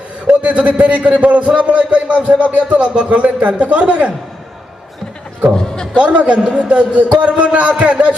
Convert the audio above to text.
ওদের যদি দেরি করে বড় সূরা পড়াই কই ইমাম সাহেব আপনি এত লম্বা করলেন কেন? তা করবে কেন? করবে কেন তুমি? কর্ম না কেন?